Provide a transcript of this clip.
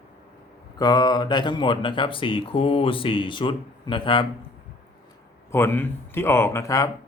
ก็ได้ทั้งหมดนะครับ 4 คู่ 4 ชุดนะครับ ผลที่ออกนะครับ